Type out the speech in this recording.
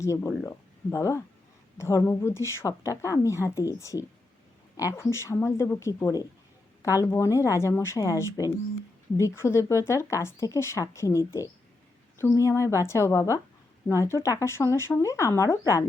গিয়ে বলল, বাবা, ধর্মবুদ্ধির সব টাকা আমি হাতিয়েছি, এখন সামাল দেব কি করে? কাল বনে রাজামশাই আসবেন বৃক্ষদেবতার কাছ থেকে সাক্ষী নিতে। তুমি আমায় বাঁচাও বাবা, নয়তো টাকার সঙ্গে সঙ্গে আমারও প্রাণ।